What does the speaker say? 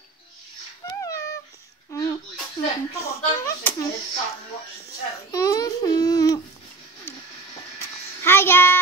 Come on, don't just sit there, start and watch the telly. Hi guys.